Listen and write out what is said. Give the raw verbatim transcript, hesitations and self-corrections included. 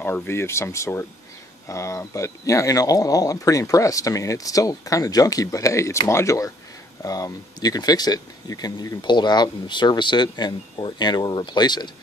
R V of some sort. Uh, but yeah, you know, all in all, I'm pretty impressed. I mean, it's still kind of junky, but hey, it's modular. Um, you can fix it. You can you can pull it out and service it and or and or replace it.